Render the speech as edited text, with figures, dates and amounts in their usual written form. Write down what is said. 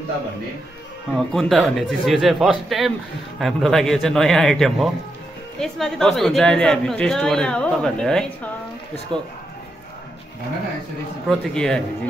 कुन्ता भन्ने चिज यो चाहिँ फर्स्ट टाइम हाम्रो लागि यो चाहिँ नयाँ आइटम हो। यसमा चाहिँ कस्तो हुन्छ अहिले हामी टेस्ट गरेर तपाईँहरूले है यसको प्रतिक्रिया हामी।